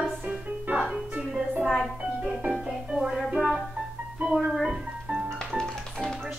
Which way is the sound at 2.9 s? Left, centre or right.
Centre.